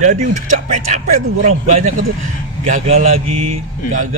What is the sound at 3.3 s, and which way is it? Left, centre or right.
Speech, right.